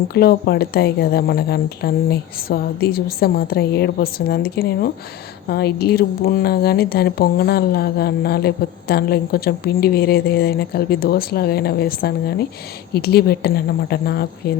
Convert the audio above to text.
సింక్లో పడతాయి కదా మనకు అంట్లన్నీ. సో అది చూస్తే మాత్రం ఏడుపు వస్తుంది. అందుకే నేను ఇడ్లీ రుబ్బు ఉన్నా కానీ దాన్ని పొంగనాల్లాగా అన్నా లేకపోతే దానిలో ఇంకొంచెం పిండి వేరేది ఏదైనా కలిపి దోశలాగైనా వేస్తాను, కానీ ఇడ్లీ పెట్టను అన్నమాట. నాకు.